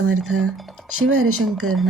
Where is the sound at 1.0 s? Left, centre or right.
Right.